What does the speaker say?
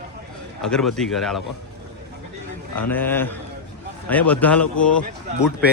અગરબત્તી કરે આ લોકો. અને અહીંયા બધા લોકો બૂટ.